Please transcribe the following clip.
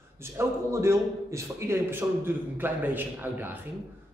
Dus elk onderdeel is voor iedereen persoonlijk natuurlijk een klein beetje een uitdaging.